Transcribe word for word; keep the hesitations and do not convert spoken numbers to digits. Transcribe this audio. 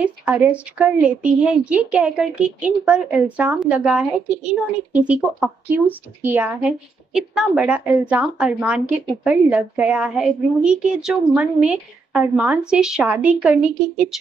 Arrest कर लेती है, ये कहकर कि इन पर इल्ज़ाम लगा है कि इन्होंने किसी को अक्यूज किया है। इतना बड़ा इल्ज़ाम अरमान के ऊपर लग गया है। रूही के जो मन में अरमान से शादी करने की इच्छा।